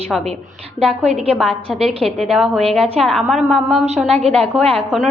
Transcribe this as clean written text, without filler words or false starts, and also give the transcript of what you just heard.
হবে। দেখো এদিকে বাচ্চাদের খেতে দেওয়া হয়ে গেছে, আর আমার মাম্মাম সোনাকে দেখো এখনও।